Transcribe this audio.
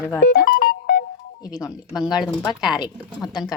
తర్వాత ఇవిగోండి బంగాళదుంప, క్యారెట్ మొత్తం.